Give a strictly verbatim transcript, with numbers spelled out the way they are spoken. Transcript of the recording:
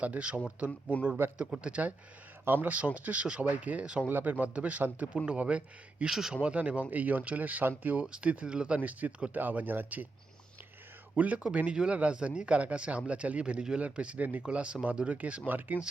তাদের সমর্থন পুনর্ব্যক্ত করতে চায়। আমরা সংশ্লিষ্ট সবাইকে সংলাপের মাধ্যমে শান্তিপূর্ণভাবে ইস্যু সমাধান এবং এই অঞ্চলের শান্তি ও স্থিতিশীলতা নিশ্চিত করতে আহ্বান জানাচ্ছি। উল্লেখ্য, ভেনিজুয়েলার রাজধানী কারাকাসে হামলা চালিয়ে ভেনিজুয়েলার প্রেসিডেন্ট নিকোলাস মাদুরোকে মার্কিন।